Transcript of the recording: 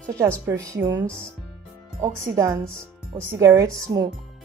such as perfumes, oxidants, or cigarette smoke.